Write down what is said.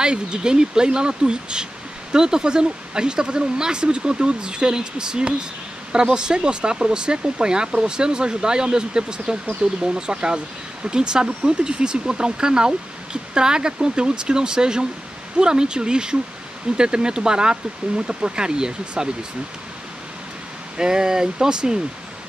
Live de gameplay lá na Twitch. Então a gente tá fazendo o máximo de conteúdos diferentes possíveis para você gostar, para você acompanhar, para você nos ajudar e ao mesmo tempo você ter um conteúdo bom na sua casa. Porque a gente sabe o quanto é difícil encontrar um canal que traga conteúdos que não sejam puramente lixo, entretenimento barato, com muita porcaria. A gente sabe disso, né? Então assim,